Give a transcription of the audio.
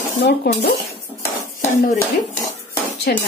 ನೋಡಿಕೊಂಡು ಸಣ್ಣೂರಲ್ಲಿ ಚೆನ್ನಾಗಿ.